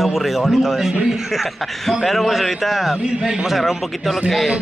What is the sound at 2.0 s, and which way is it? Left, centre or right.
Speech, centre.